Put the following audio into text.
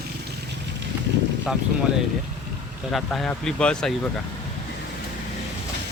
तामसुमवाला area. तर आता आहे आपली बस आहे बघा.